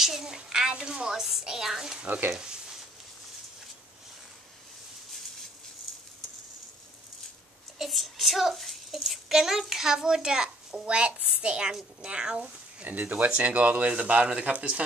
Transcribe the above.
Should add more sand. Okay. It's gonna cover the wet sand now. And did the wet sand go all the way to the bottom of the cup this time?